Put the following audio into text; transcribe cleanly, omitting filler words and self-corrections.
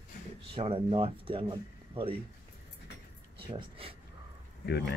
Shoving a knife down my bloody chest. Good, man.